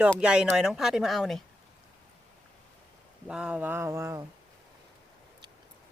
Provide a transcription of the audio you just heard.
ดอกใหญ่หน่อยน้องพาดที่มาเอานี่ ว้าวว้าวว้าว。